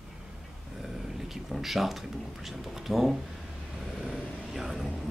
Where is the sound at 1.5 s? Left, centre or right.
Centre.